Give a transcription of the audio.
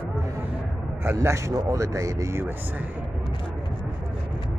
A national holiday in the USA.